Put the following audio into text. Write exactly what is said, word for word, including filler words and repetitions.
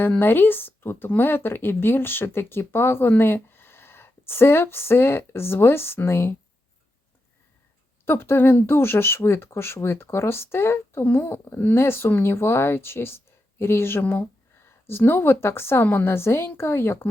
Наріз тут метр і більше такі пагони. Це все з весни. Тобто він дуже швидко-швидко росте, тому, не сумніваючись, ріжемо. Знову так само низенько, як